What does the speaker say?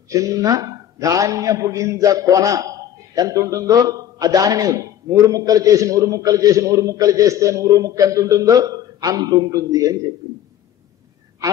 చిన్న ధాన్యపు గింజ కొన ఎంత ఉంటుందో ఆ దానిని 100 ముక్కలు చేసి 100 ముక్కలు చేసి 100 ముక్కలు చేస్తే 100 ముక్క ఎంత ఉంటుందో అంత ఉంటుంది అని చెప్పింది.